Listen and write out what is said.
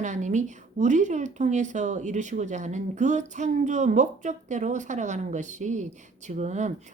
하나님이 우리를 통해서 이루시고자 하는 그 창조 목적대로 살아가는 것이 지금.